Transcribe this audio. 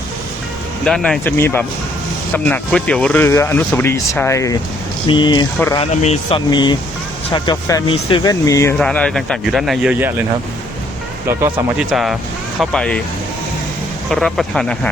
ด้านในจะมีแบบ ตำหนักก๋วยเตี๋ยวเรืออนุสาวรีย์ชัย มีร้านอเมซอนมีชากาแฟมีเซเว่นมีร้านอะไรต่างๆ อยู่ด้านในเยอะแยะเลยนะครับ เราก็สามารถที่จะเข้าไป รับประทานอาหาร